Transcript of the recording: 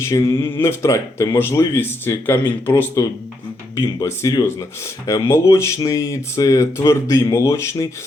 Не втратьте можливість, камінь просто бімба, серйозно. Молочний — це твердий молочний.